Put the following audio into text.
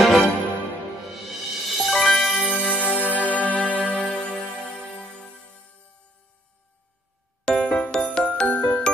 (no speech)